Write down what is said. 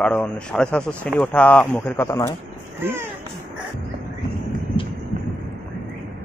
কারণ 750 সিঁড়ি ওঠা মুখের কথা নয়।